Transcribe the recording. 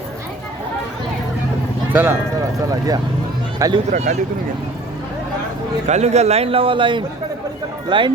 चला चला चला, घ्या. खाली उतरा, खाली उतरून घ्या, खाली घ्या. लाईन लावा, लाईन लाईन.